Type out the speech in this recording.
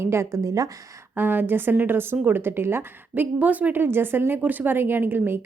ആക്കുന്നില്ല. ജസലിന് ഡ്രസ്സും കൊടുത്തിട്ടില്ല. Big boss വീട്ടിൽ ജസലിനെ കുറിച്ച് പറയുകയാണെങ്കിൽ മേക്കപ്പ്.